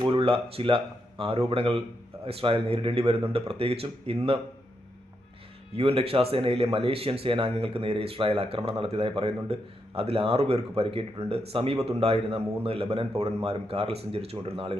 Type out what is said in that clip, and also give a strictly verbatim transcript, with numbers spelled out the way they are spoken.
പോലുള്ള ചില ആരോപണങ്ങൾ ഇസ്രായേൽ നേരിടേണ്ടി വരുന്നുണ്ട്. പ്രത്യേകിച്ചും ഇന്ന് യു എൻ രക്ഷാസേനയിലെ മലേഷ്യൻ സേനാംഗങ്ങൾക്ക് നേരെ ഇസ്രായേൽ ആക്രമണം നടത്തിയതായി പറയുന്നുണ്ട്. അതിൽ ആറു പേർക്ക് പരിക്കേറ്റിട്ടുണ്ട്. സമീപത്തുണ്ടായിരുന്ന മൂന്ന് ലബനൻ പൗരന്മാരും കാറിൽ സഞ്ചരിച്ചുകൊണ്ടിരുന്ന ആളുകൾ.